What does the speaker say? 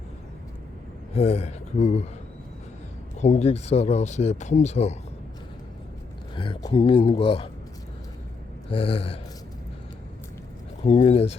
그 공직자로서의 품성, 국민과 국민의.